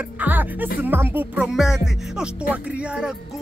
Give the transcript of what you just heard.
Ah, esse mambo promete. Eu estou a criar agora.